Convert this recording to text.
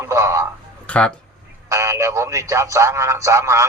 บ่ ครับ แล้วผมสิจับสามหาง